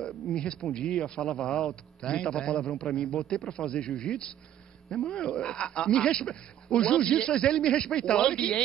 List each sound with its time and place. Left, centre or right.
0.0 s a man's voice: centre